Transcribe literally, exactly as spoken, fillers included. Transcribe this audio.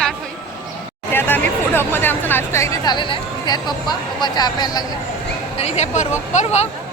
Start होईल. ते आता आम्ही फूड हबमध्ये आमचा नाश्ता वगैरे झालेला आहे. इथे आहेत पप्पा, पप्पा चहा प्यायला लागले आणि इथे पर्व पर्व.